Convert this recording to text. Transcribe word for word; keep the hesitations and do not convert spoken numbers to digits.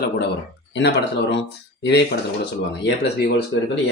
கூட வரும். என்ன படத்தில் வரும்? விவேக் படத்தில் கூட சொல்லுவாங்க, A plus B whole square.